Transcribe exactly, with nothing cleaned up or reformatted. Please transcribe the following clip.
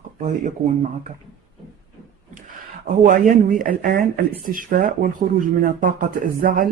ويكون معك. هو ينوي الآن الاستشفاء والخروج من طاقة الزعل.